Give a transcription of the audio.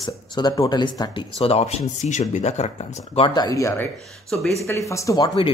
So the total is 30. So the option C should be the correct answer. Got the idea, right? So basically first what we did